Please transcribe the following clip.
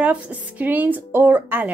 Off screens or.